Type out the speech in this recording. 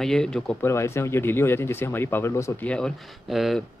ये जो copper wires हैं ये ढीली हो जाती हैं, जिससे हमारी पावर लॉस होती है और।